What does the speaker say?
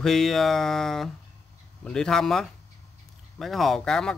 Khi mình đi thăm á, mấy cái hồ cá mắc.